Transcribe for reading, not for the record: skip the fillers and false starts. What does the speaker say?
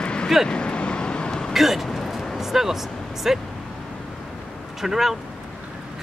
Good. Good. Snuggles, sit. Turn around.